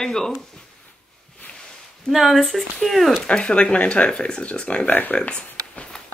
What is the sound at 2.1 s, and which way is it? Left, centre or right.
Speech, centre.